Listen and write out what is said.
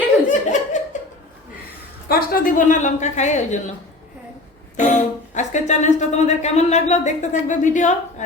কষ্ট দিব না লঙ্কা খাই ওই জন্য। তো আজকের চ্যালেঞ্জটা তোমাদের কেমন লাগলো দেখতে থাকবে ভিডিও।